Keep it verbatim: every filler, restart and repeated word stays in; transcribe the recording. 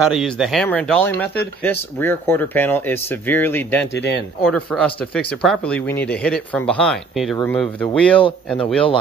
How to use the hammer and dolly method. This rear quarter panel is severely dented in. In order for us to fix it properly, we need to hit it from behind. We need to remove the wheel and the wheel line.